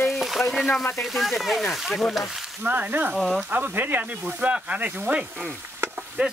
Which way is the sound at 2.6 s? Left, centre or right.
Right.